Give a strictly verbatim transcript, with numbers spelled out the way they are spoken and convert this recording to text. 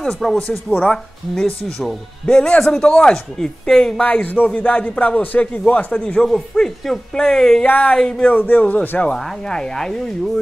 Para você explorar nesse jogo. Beleza, mitológico? E tem mais novidade para você que gosta de jogo free to play. Ai, meu Deus do céu. Ai, ai, ai, ui, ui.